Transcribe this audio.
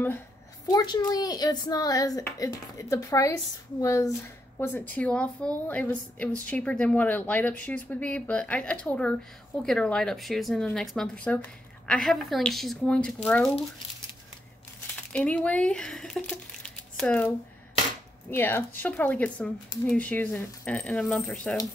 Fortunately, it's not as the price wasn't too awful. It was cheaper than what a light up shoes would be, but I told her we'll get her light up shoes in the next month or so. I have a feeling she's going to grow anyway. So yeah, she'll probably get some new shoes in a month or so.